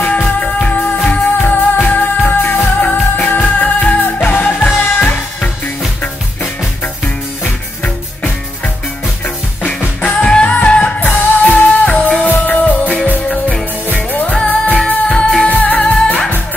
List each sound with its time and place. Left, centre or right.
0.0 s music: left
1.4 s music: left
10.0 s music: left